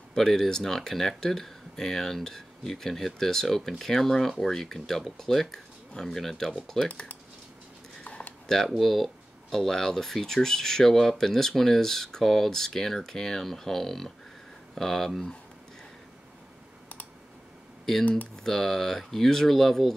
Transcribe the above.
But it is not connected, and you can hit this open camera or you can double click. I'm going to double click. That will allow the features to show up, and this one is called ScannerCam Home. In the user level,